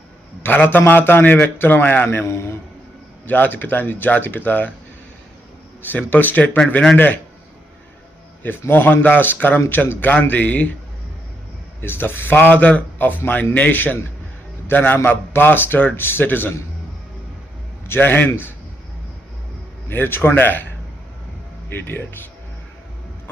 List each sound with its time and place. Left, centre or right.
0.4 s a man's voice: left
2.2 s a man's voice: left
3.2 s speech: left
5.8 s speech: left
8.7 s a man's voice: left
10.1 s speech: left
11.8 s a man's voice: left
13.0 s a man's voice: left
17.8 s a man's voice: left
19.9 s a man's voice: left
21.7 s a man's voice: left